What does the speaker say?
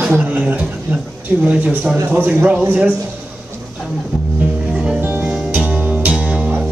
When the two relatives start imposing roles, yes.